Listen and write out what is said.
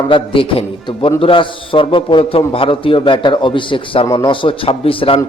আমরা দেখে নিই। তো বন্ধুরা, সর্বপ্রথম ভারতীয় ব্যাটার অভিষেক শর্মা 926 রান।